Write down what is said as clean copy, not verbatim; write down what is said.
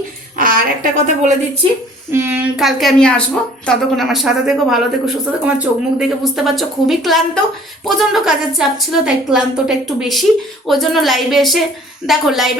আর একটা কথা বলে দিচ্ছি, কালকে আমি আসবো, ততক্ষণ আমার সাথে থেকো, ভালো থেকো, সুস্থ থেকো। আমার চোখ মুখ দেখে বুঝতে পারছো খুবই ক্লান্ত, প্রচণ্ড কাজের চাপ ছিল, তাই ক্লান্তটা একটু বেশি। ওই জন্য লাইভে এসে দেখো লাইভে।